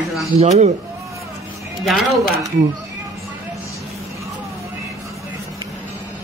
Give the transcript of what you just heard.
是吧？羊肉。羊肉馆。嗯。